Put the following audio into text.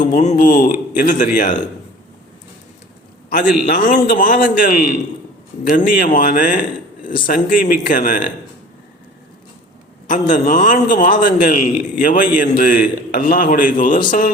முன்பு என்று தெரியாது. அதில் 4 மாதங்கள் கண்ணியமான சங்கை மிக்கன. அந்த 4 மாதங்கள் எவை என்று அல்லாஹுடைய தூதர் ஸல்லல்லாஹு